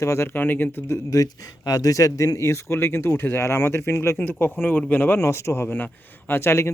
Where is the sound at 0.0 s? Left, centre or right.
Left.